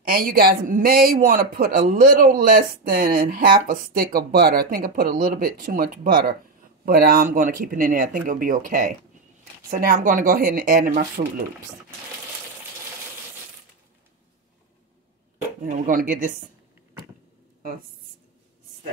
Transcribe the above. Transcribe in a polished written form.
And you guys may want to put a little less than half a stick of butter. I think I put a little bit too much butter, but I'm going to keep it in there. I think it'll be okay. So now I'm going to go ahead and add in my Froot Loops. And we're going to get this.